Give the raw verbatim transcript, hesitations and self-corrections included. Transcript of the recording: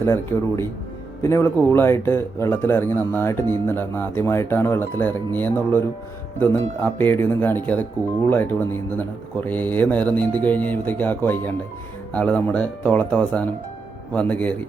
ഇറക്കിയോടുകൂടി പിന്നെ ഇവൾ കൂളായിട്ട് വെള്ളത്തിലിറങ്ങി നന്നായിട്ട് നീന്തുന്നുണ്ടായിരുന്നു. ആദ്യമായിട്ടാണ് വെള്ളത്തിലിറങ്ങിയെന്നുള്ളൊരു ഇതൊന്നും ആ പേടിയൊന്നും കാണിക്കാതെ കൂളായിട്ട് ഇവിടെ നീന്തുന്നുണ്ടായിരുന്നു. കുറേ നേരം നീന്തി കഴിഞ്ഞ് കഴിയുമ്പോഴത്തേക്ക് ആൾക്ക് വയ്യാണ്ടായി. ആൾ നമ്മുടെ തോളത്തവസാനം വന്ന് കയറി.